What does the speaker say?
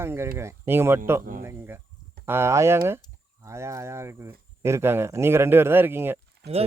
இங்கே இருக்கிறேன். நீங்கள் மட்டும்? இங்கே. ஆயாங்க? ஆயா ஆயா இருக்குது. இருக்காங்க. நீங்கள் ரெண்டு பேரும் தான் இருக்கீங்க.